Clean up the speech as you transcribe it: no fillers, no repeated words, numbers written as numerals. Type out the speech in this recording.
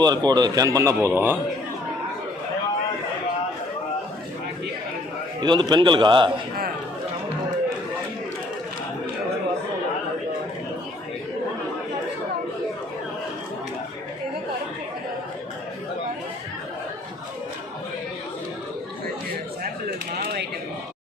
QR code scan பண்ணால் போதும். இது வந்து பெண்களுக்கா? சாம்பிள் மாவு ஐட்டம்.